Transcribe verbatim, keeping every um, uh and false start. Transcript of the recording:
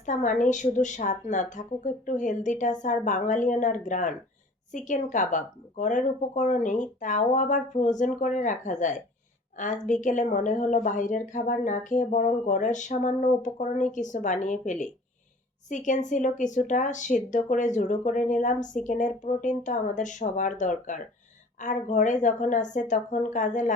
নাস্তা মানেই শুধু স্বাদ না, থাকুক একটু হেলদি টাচ আর বাঙালিয়ানার গ্রান। চিকেন কাবাব ঘরের উপকরণেই, তাও আবার ফ্রোজেন করে রাখা যায়। আজ বিকেলে মনে হলো বাইরের খাবার না খেয়ে বরং ঘরের সামান্য উপকরণেই কিছু বানিয়ে ফেলি। চিকেন ছিল কিছুটা, সিদ্ধ করে ঝুড়ো করে নিলাম। চিকেনের প্রোটিন তো আমাদের সবার দরকার, আর ঘরে যখন আছে তখন কাজে।